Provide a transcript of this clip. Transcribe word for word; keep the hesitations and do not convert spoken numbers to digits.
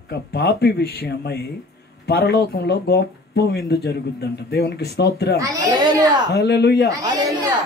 ఒక పాపి విషయమై పరలోకంలో గొప్ప విందు జరుగుద్దంట. దేవునికి స్తోత్రం, హల్లెలూయా.